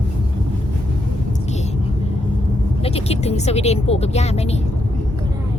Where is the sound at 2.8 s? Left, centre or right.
Centre.